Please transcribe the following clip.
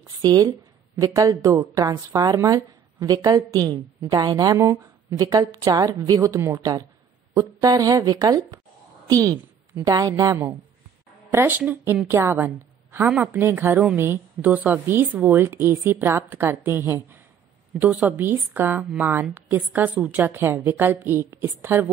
Cell, विकल्प 2 transformer, विकल्प 3 dynamo, विकल्प 4 विद्युत मोटर। उत्तर है विकल्प 3 डायनेमो। प्रश्न 51, हम अपने घरों में 220 वोल्ट AC प्राप्त करते हैं। 220 का मान किसका सूचक है? विकल्प 1 स्थिर।